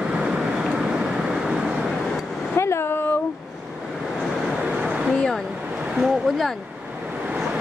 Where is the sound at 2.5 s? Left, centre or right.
Left.